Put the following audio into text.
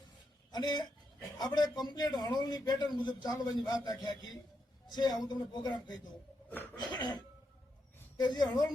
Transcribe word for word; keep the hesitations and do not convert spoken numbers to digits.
અને આપણે complete હણોલની pattern મુજબ ચાલવાની વાત આખી આખી છે. હું તમને પ્રોગ્રામ કહી દઉં કે જે હણોલ.